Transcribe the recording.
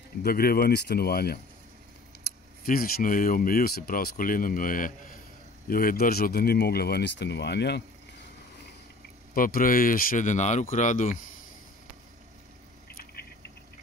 Da gre ven iz stanovanja. Fizično jo je omejil, se pravi s kolenom jo je držal, da ni mogla ven iz stanovanja. Pa prej je še denar ukradel.